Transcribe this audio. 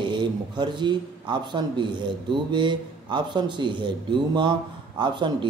A Mukherjee, option B है Dubey, option C है Dumas, option D.